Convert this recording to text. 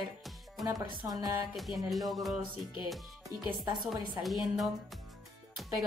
Una persona que tiene logros y que está sobresaliendo, pero